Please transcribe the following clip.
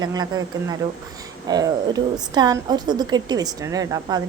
ങ്ങളൊക്കെ വെക്കുന്നൊരു stand ഒരു ഇത് കെട്ടി വെച്ചിട്ടുണ്ട് കേട്ടോ. അപ്പോൾ അതിന്.